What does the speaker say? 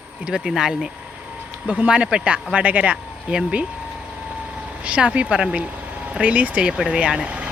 24-ന് ബഹുമാനപ്പെട്ട Vadakara MP Shafi Parambil release ചെയ്യപ്പെടുകയാണ്.